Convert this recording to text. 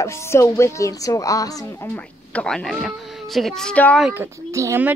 That was so wicked, so awesome. Oh my god, I know. So you got star, you got damage.